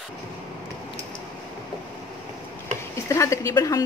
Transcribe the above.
इस तरह तकरीबन हम